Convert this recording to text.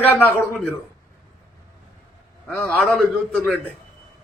నా కొడుకులు మీరు. ఆడవాళ్ళు చూస్తుర్లేండి.